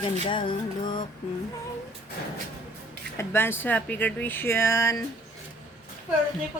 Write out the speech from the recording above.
Ganda, oh. Look. Advance happy graduation.